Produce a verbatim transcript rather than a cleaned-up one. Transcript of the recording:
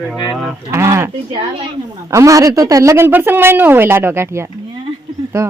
હા, અમારે તો તાર લગ્ન પ્રસંગમાં ન હોય લાડવા ગાંઠિયા તો.